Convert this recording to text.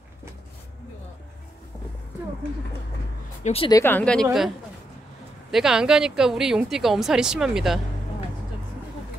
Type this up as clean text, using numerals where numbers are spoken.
역시 내가 안 가니까 우리 용띠가 엄살이 심합니다.